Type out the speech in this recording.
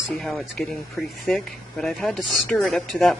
See how it's getting pretty thick, but I've had to stir it up to that